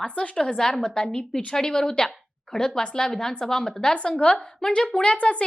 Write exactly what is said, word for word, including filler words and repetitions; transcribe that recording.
पासष्ट हजार मतांनी पिछाडीवर होत्या. खडकवासला विधानसभा मतदारसंघ म्हणजे पुण्याचाच.